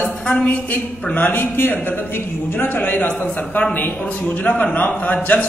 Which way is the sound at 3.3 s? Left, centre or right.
Left.